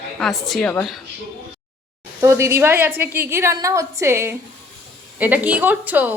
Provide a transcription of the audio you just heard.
আসছি আবার। তো দিদিভাই, আজকে কি কি রান্না হচ্ছে? এটা কি করছো?